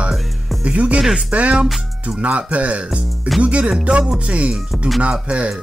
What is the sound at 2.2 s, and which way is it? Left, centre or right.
Speech, right.